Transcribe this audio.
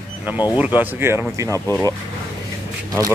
நம்ம ஊர் காசுக்கு 240 ரூபா. அப்புறம்.